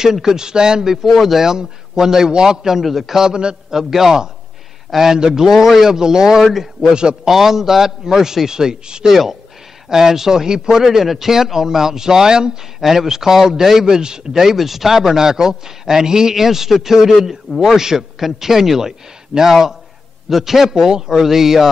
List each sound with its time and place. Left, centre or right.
0.0 s a man's voice: centre
1.0 s speech: centre
1.4 s a man's voice: centre
6.2 s speech: centre
6.9 s a man's voice: right
7.2 s a man's voice: centre
9.1 s a man's voice: centre
12.8 s a man's voice: centre
17.7 s a man's voice: centre